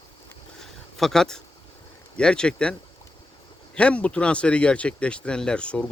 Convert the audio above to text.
Fakat gerçekten hem bu transferi gerçekleştirenler sorgu